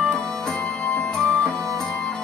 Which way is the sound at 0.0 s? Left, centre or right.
Centre.